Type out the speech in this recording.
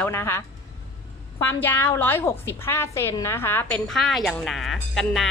นะคะ ความยาว 165 เซนนะคะ เป็นผ้าอย่างหนากันน้